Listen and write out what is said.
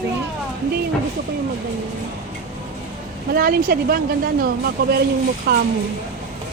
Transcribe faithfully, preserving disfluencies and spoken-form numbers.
Hindi, yung gusto ko yung magganyan. Malalim siya, di ba? Ang ganda, no? Makover yung mukha mo.